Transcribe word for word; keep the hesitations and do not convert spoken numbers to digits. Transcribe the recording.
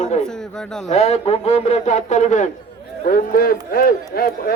Semifinal. এই boom boom রে একটা হাততালি দেন। বুম বুম, এই।